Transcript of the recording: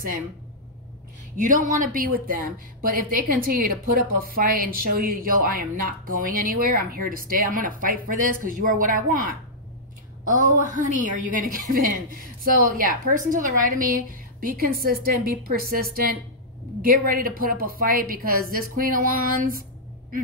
You don't want to be with them, but if they continue to put up a fight and show you, yo, I am not going anywhere. I'm here to stay. I'm going to fight for this because you are what I want. Oh, honey, are you going to give in? So, yeah, person to the right of me, be consistent, be persistent, get ready to put up a fight because this Queen of Wands,